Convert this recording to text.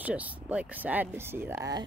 Just like sad to see that.